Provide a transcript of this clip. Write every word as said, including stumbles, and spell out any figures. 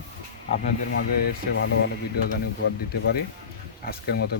আপনাদের মাঝে এসে ভালো ভালো ভিডিও জানি উপহার দিতে পারি। আজকের মতো।